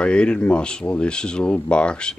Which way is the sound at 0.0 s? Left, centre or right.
Centre.